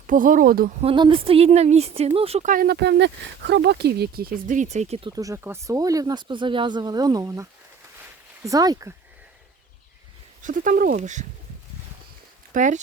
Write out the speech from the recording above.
По городу. Вона не стоїть на місці. Ну, шукає, напевне, хробаків якихось. Дивіться, які тут уже квасолі в нас позав'язували. Оно вона. Зайка. Що ти там робиш? Перчик.